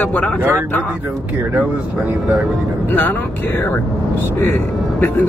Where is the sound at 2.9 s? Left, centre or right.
Left.